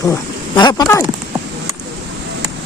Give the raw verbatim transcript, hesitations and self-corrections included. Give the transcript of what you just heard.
Ah, patay.